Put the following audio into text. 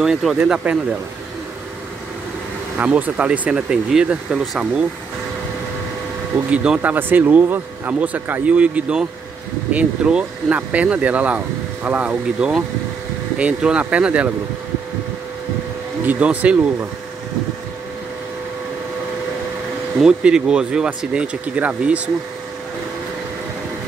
Entrou dentro da perna dela. A moça tá ali sendo atendida pelo SAMU. O guidão tava sem luva. A moça caiu e o guidão entrou na perna dela. Olha lá, ó. Olha lá, o guidão entrou na perna dela, grupo. Guidão sem luva. Muito perigoso, viu? O acidente aqui gravíssimo.